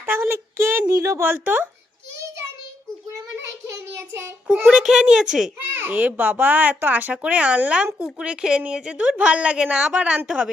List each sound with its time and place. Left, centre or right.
0.0 s a sound: right
1.3 s a child's voice: right
4.6 s a woman's voice: centre
5.7 s a child's voice: right